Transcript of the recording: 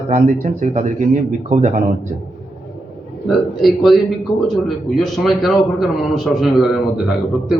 ত্রাণ দিচ্ছেন সে তাদেরকে নিয়ে বিক্ষোভ দেখানো হচ্ছে। না, এই কদিন বিক্ষোভ চলবে। পুজোর সময় কেন ওখানকার মানুষ সবসময় ঘরের মধ্যে থাকে? প্রত্যেক।